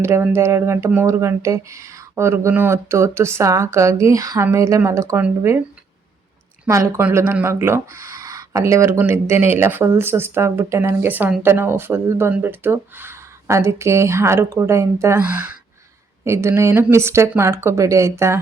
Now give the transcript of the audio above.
ಅಂದರೆ 1-2 ಗಂಟೆ 3 ಗಂಟೆವರೆಗೂ ಹೊತ್ತು ಹೊತ್ತು ಸಾಕಾಗಿ ಆಮೇಲೆ ಮಲ್ಕೊಂಡ್ವಿ. ಮಲ್ಕೊಂಡ್ಳು ನನ್ನ ಮಗಳು. ಅಲ್ಲಿವರೆಗೂ ನಿದ್ದೆನೇ ಇಲ್ಲ, ಫುಲ್ ಸುಸ್ತಾಗ್ಬಿಟ್ಟೆ. ನನಗೆ ಸೊಂಟ ನೋವು ಫುಲ್ ಬಂದುಬಿಡ್ತು. ಅದಕ್ಕೆ ಯಾರು ಕೂಡ ಇಂಥ ಇದನ್ನು ಏನು ಮಿಸ್ಟೇಕ್ ಮಾಡ್ಕೋಬೇಡಿ, ಆಯಿತಾ?